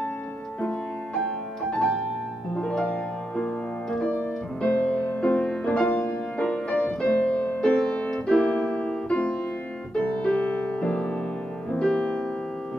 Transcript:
(no speech)